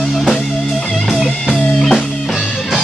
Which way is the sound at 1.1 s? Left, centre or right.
Centre.